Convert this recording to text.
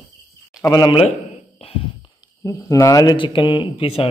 അപ്പോൾ നമ്മൾ 4 ചിക്കൻ പീസാണ്.